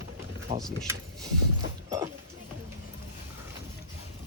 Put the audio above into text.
Vazgeçtim.